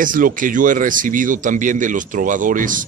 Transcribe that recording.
Es lo que yo he recibido también de los trovadores.